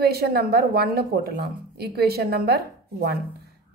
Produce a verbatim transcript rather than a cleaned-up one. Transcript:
Equation number ஒன்னு போட்டலாம். Equation number one.